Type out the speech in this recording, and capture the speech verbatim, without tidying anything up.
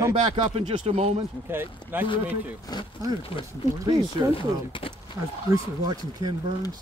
Come back up in just a moment. Okay, nice to meet you. I had a question for you. Please, sir. Um, I was recently watching Ken Burns.